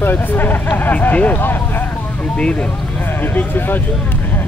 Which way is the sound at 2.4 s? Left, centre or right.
Centre.